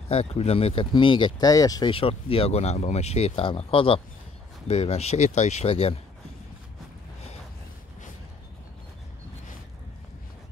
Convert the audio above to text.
Elküldöm őket még egy teljesre, és ott diagonálban majd sétálnak haza. Bőven séta is legyen.